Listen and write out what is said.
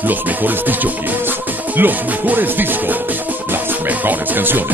Los mejores discjockeys, los mejores discos, las mejores canciones.